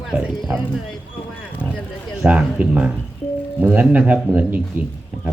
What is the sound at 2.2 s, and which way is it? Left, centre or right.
Speech, centre.